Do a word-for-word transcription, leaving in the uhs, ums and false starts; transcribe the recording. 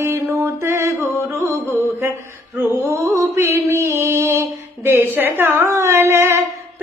వినుత గురు గుహ రూపిణి దేశకాల.